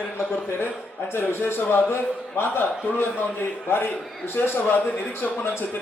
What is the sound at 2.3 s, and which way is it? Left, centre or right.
Speech, left.